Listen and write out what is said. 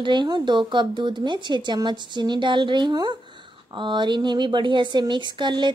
रही हूँ। 2 कप दूध में 6 चम्मच चीनी डाल रही हूँ और इन्हें भी बढ़िया से मिक्स कर ले।